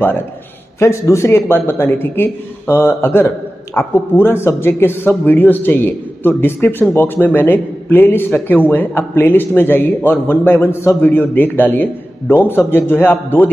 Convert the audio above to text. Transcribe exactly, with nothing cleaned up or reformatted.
Bharat. Friends, दूसरी एक बात बतानी थी कि अगर आपको पूरा सब्जेक्ट के सब वीडियोस चाहिए तो डिस्क्रिप्शन बॉक्स में मैंने प्लेलिस्ट रखे हुए हैं, आप प्लेलिस्ट में जाइए और one by one सब वीडियो देख डालिए। डोम सब्जेक्ट जो है आप दो।